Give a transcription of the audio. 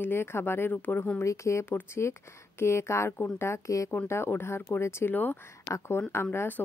মিলে খাবারের উপর হুমড়ি খেয়ে পড়ছি, কে কার কোনটা, কে কোনটা অর্ডার করেছিল। এখন আমরা।